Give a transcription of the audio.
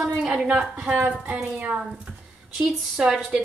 Wondering, I do not have any cheats, so I just did.